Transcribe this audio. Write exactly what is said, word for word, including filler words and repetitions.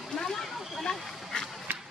មកមកមកណា។